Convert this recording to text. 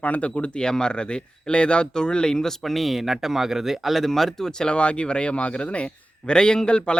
பணத்தை கொடுத்து ஏமாறுறது, இல்லை ஏதாவது தொழிலில் இன்வெஸ்ட் பண்ணி நட்டமாகிறது, அல்லது மருத்துவ செலவாகி விரயமாகிறதுன்னு விரயங்கள் பல.